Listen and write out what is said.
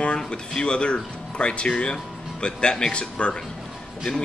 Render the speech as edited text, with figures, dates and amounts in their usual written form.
With a few other criteria, but that makes it bourbon. Then we